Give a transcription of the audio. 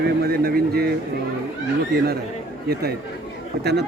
रेल्वेमध्ये नवीन जे युवक येत आहेत, तर त्यांना.